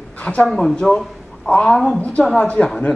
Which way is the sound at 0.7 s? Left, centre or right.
Centre.